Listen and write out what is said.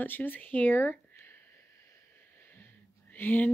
She was here. And